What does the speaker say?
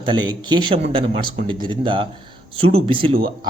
ತಲೆ ಕೇಶಮುಂಡನ ಮಾಡಿಸ್ಕೊಂಡಿದ್ದರಿಂದ ಸುಡು ಬಿಸಿಲು.